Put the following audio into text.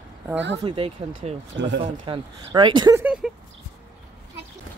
Hopefully they can too. And my phone can, right?